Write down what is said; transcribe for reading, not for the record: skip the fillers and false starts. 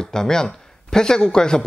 있다면 폐쇄국가에서